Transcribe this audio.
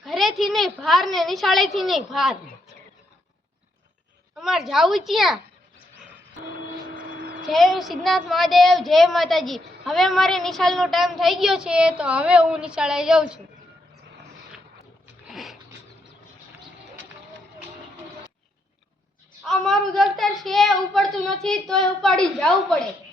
ઘરેથી નહીં ભાર ને નિશાળેથી નહીં ભાર. અમારે જાવું ક્યાં? જય સિદ્ધનાથ મહાદેવ, જય માતાજી. હવે મારે નિશાળનો ટાઈમ થઈ ગયો છે, તો હવે હું નિશાળે જાઉં છું. આ મારું દફતર છે, ઉપડતું નથી તોય ઉપાડી જવું પડે.